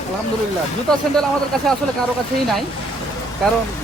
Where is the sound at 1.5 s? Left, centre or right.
Centre.